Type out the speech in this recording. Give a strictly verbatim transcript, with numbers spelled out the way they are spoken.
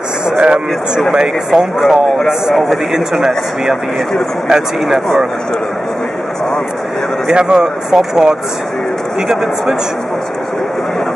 Um, to make phone calls over the internet via the L T E network. We have a four-port gigabit switch.